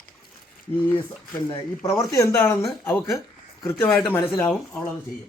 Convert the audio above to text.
ഈ പ്രവൃത്തി എന്താണെന്ന് അവൾക്ക് കൃത്യമായിട്ട് മനസ്സിലാവും, അവളത് ചെയ്യും.